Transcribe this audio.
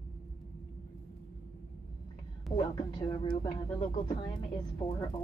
Welcome to Aruba. The local time is 4:01.